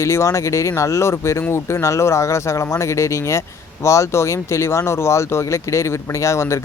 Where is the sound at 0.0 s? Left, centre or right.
Left.